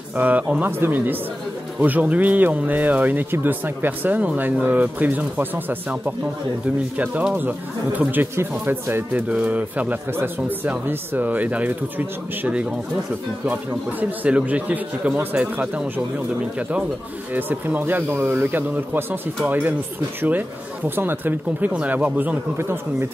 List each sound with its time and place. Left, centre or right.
0.1 s speech: right
0.7 s speech: right
8.0 s speech: right
9.1 s speech: centre
10.1 s speech: right
15.6 s speech: centre
17.3 s speech: right
22.6 s speech: right